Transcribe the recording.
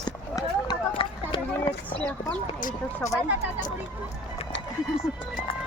বেরিয়ে যাচ্ছি এখন, এই তো সবাই।